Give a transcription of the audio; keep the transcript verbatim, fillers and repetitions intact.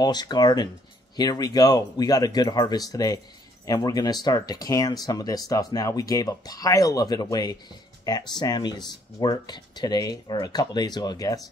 Walsh Garden. Here we go. We got a good harvest today, and we're gonna start to can some of this stuff now. We gave a pile of it away at Sammy's work today, or a couple days ago, I guess.